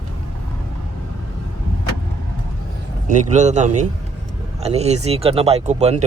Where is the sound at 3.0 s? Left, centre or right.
Right.